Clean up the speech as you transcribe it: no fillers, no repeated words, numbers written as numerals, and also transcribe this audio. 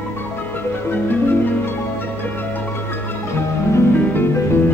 (no speech)